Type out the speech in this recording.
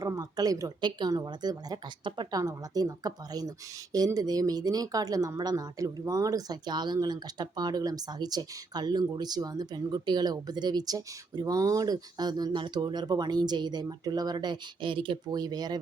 മക്കളെ ഇവർ ഒറ്റയ്ക്കാണ് വളർത്തിയത്, വളരെ കഷ്ടപ്പെട്ടാണ് വളർത്തിയതെന്നൊക്കെ പറയുന്നു. എന്റെ ദൈവമേ, ഇതിനേക്കാട്ടിലും നമ്മുടെ നാട്ടിൽ ഒരുപാട് ത്യാഗങ്ങളും കഷ്ടപ്പാടുകളും സഹിച്ച് കള്ളും കുടിച്ച് വന്ന് പെൺകുട്ടികളെ ഉപദ്രവിച്ച് ഒരുപാട് നല്ല തൊഴിലുറപ്പ് പണിയും ചെയ്ത് മറ്റുള്ളവരുടെ ഏരിയയിൽ പോയി വേറെ.